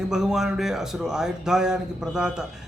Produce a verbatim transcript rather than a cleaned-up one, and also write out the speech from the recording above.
భగవానుడే అసలు ఆయుర్దాయానికి ప్రదాత.